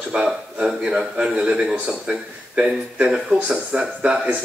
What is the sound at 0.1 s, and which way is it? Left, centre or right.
A man's voice, centre.